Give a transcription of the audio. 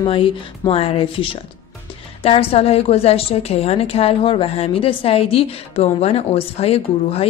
معرفی شد. در سال‌های گذشته کیهان کلهر و حمید سعیدی به عنوان عضوهای گروه‌های